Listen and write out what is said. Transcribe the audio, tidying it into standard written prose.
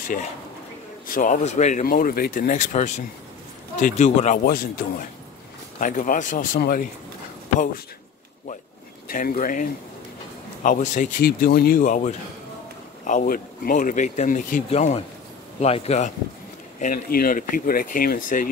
Yet. So I was ready to motivate the next person to do what I wasn't doing. Like if I saw somebody post, what, 10 grand? I would say, keep doing you. I would motivate them to keep going. Like, and you know, the people that came and said,